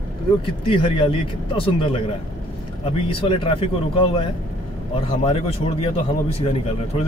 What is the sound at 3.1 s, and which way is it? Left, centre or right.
Speech, left.